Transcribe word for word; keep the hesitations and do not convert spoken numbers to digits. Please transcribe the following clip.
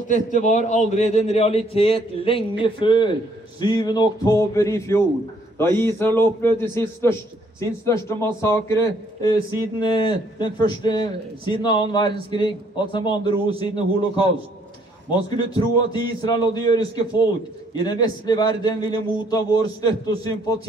Dette var allerede en realitet lenge før syvende oktober i fjor, da Israel opplevde sitt største, sin største massakre eh, siden, eh, den første, siden annen verdenskrig, altså med andre ord siden holocaust. Man skulle tro at Israel og det jødiske folk i den vestlige verden ville motta vår støtte og sympati.